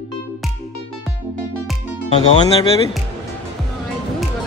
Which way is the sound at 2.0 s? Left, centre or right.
Left.